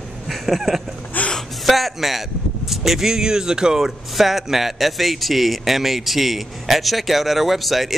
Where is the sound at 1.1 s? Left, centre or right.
Left.